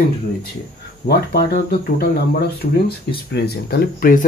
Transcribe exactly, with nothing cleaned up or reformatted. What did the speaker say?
রয়েছে। What part of the total number of students is present? তাহলে present.